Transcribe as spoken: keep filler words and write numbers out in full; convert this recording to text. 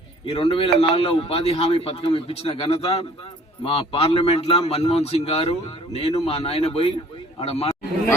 ఈ రెండు వేల నాలుగులో ఉపాధి హామీ పథకం ఇప్పించిన ఘనత మా పార్లమెంట్లో మన్మోహన్ సింగ్ గారు, నేను, మా నాయన పోయి ఆడ.